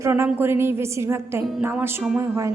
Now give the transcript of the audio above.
প্রণাম করে নিই বেশিরভাগ টাইম, নেওয়ার সময় হয় না।